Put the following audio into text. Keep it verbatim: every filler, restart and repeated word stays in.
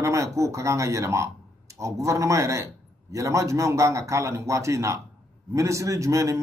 Gouvernement ye k'o ka kan ka yɛlɛma. Ɔ, gouvernement yɛrɛ, yɛlɛma jumɛnw kan ka k'a la nin waati in na? Minisiri jumɛn ni?